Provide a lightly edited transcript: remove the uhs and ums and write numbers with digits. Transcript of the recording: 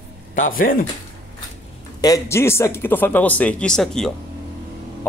Tá vendo? É disso aqui que eu tô falando pra vocês. Disso aqui, ó.